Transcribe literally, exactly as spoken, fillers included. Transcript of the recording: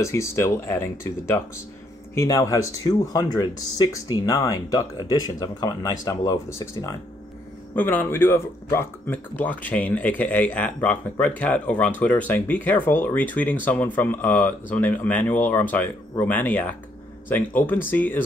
He's still adding to the ducks. He now has two hundred sixty-nine duck additions. I have a comment nice down below for the sixty-nine. Moving on, we do have Brock McBlockchain, A K A at Brock McBreadcat, over on Twitter saying, be careful, retweeting someone from uh, someone named Emmanuel, or I'm sorry, Romaniac, saying OpenSea is